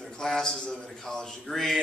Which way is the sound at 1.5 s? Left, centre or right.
Centre.